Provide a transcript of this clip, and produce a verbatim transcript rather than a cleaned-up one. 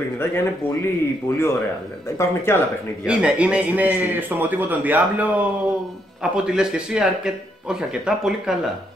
Παιχνιδάκια είναι πολύ, πολύ ωραία. Υπάρχουν και άλλα παιχνίδια. Είναι, είναι, είναι στο μοτίβο των Diablo, από ό,τι λες και εσύ, αρκε... όχι αρκετά, πολύ καλά.